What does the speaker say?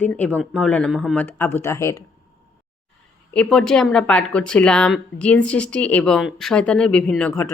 এবং মাওলানা মোহাম্মদ আবু তাহের। এ পর্যায়ে আমরা পাঠ করছিলাম জিন সৃষ্টি এবং শয়তানের বিভিন্ন ঘটনা।